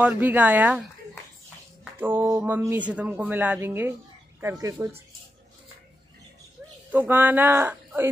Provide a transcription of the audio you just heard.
और भी गाया तो मम्मी से तुमको मिला देंगे करके कुछ। तो गाना।